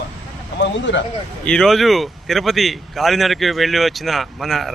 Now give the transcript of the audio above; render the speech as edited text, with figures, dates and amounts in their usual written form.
ఈరోజు తిరుపతి కాలినడక వెళ్ళి వచ్చిన మన.